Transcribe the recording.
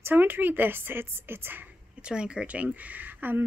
So I want to read this. It's really encouraging.